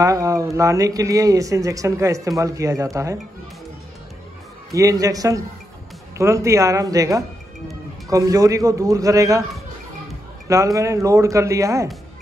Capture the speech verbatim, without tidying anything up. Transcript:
लाने के लिए इस इंजेक्शन का इस्तेमाल किया जाता है। ये इंजेक्शन तुरंत ही आराम देगा, कमजोरी को दूर करेगा। फिलहाल मैंने लोड कर लिया है।